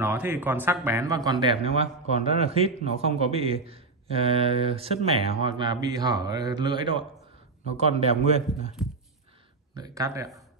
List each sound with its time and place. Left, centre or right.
0.0 s a man's voice: centre
8.8 s a sound: centre
9.8 s speech: centre